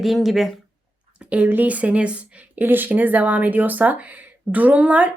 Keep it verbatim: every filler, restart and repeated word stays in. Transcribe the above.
Dediğim gibi evliyseniz, ilişkiniz devam ediyorsa durumlar